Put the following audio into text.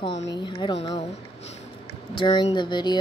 Call me, I don't know. During the video.